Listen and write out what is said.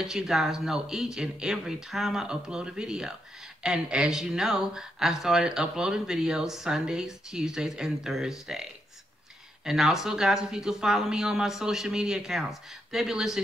Let you guys know each and every time I upload a video. And as you know, I started uploading videos Sundays, Tuesdays, and Thursdays. And also, guys, if you could follow me on my social media accounts, they'll be listed.